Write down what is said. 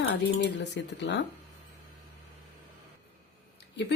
அதையுமே இதில் சேர்த்துக்கலாம். இப்போ